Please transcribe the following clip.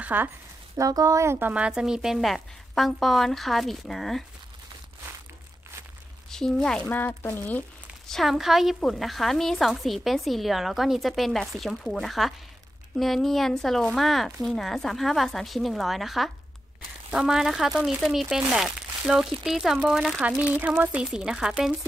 คะ แล้วก็อย่างต่อมาจะมีเป็นแบบปังปอนคาบินะ ชิ้นใหญ่มากตัวนี้ ชามข้าวญี่ปุ่นนะคะ มี2สีเป็นสีเหลืองแล้วก็นี้จะเป็นแบบสีชมพูนะคะ เนื้อเนียน slow มากนี่นะ35 บาท3ชิ้น100นะคะ ต่อมานะคะ ตรงนี้จะมีเป็นแบบโลคิตตี้จัมโบ้นะคะ มีทั้งหมด4สีนะคะ เป็น